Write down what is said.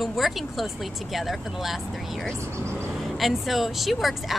Been working closely together for the last 3 years. And so she works out.